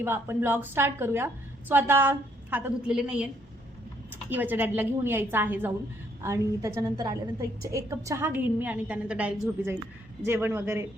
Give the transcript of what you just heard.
किंवा आपण blog start करूया. सो आता हात धुतलेले नाही आहेत, इवाच्या डॅडीला घेऊन यायचं आहे जाऊन आणि त्याच्यानंतर आल्यानंतर एक कप चहा घेईन मी आणि त्यानंतर डायरेक्ट झोपी जाईल. जेवण वगैरे.